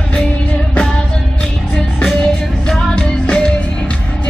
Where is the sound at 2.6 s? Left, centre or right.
Left.